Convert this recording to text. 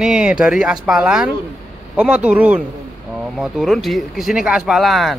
Ini dari aspalan. Oh, mau turun. Oh, mau turun di sini ke aspalan.